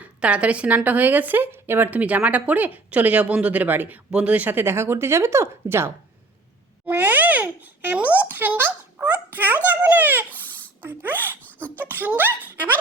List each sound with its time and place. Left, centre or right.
0.0 s a woman's voice: centre
11.6 s a child's voice: left
11.9 s speech: right